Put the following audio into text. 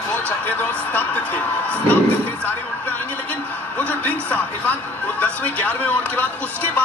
वो छठे तो स्तब्ध थे सारे उन पे आएंगे, लेकिन वो जो ड्रिंक्स था इरफान, वो 10वें 11वें ओवर के बाद उसके बाद।